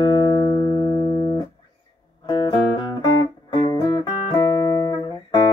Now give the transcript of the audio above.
(no speech)